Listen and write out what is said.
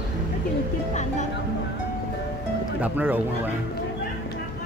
Nó chưa được chín mà anh ta. Đập nó rụng rồi bạn.